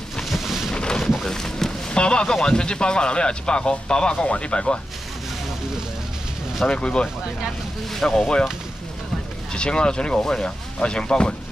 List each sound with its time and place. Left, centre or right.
0.2 s a sound: centre
0.7 s a sound: left
1.2 s a sound: centre
1.9 s boat: left
2.3 s speech: left
6.6 s speech: left
7.9 s speech: centre
8.2 s speech: left
9.5 s speech: left